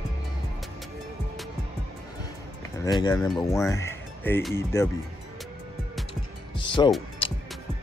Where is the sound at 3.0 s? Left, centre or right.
Centre.